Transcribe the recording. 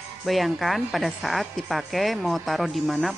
Bayangkan pada saat dipakai mau taruh di mana.